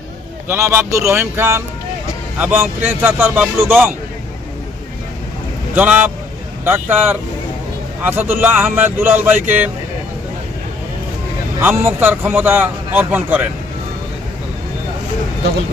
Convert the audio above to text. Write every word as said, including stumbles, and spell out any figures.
জনাব আব্দুর রহিম খান এবং প্রিন্স আতার বাবলু গং জনাব ডাক্তার আসাদুল্লাহ আহমেদ দুলাল ভাইকে আমমোক্তার ক্ষমতা অর্পণ করেন।